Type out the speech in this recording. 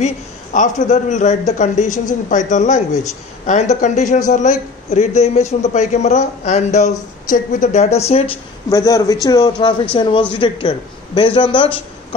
After that, we'll write the conditions in Python language, and the conditions are like read the image from the Picamera and check with the data set whether which traffic sign was detected. Based on that,